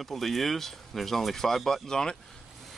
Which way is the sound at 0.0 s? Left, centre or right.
Centre.